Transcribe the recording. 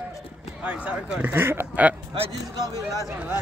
Alright, stop recording. Alright, this is gonna be the last one.